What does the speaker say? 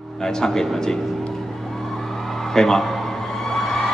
来唱给你们听，可以吗？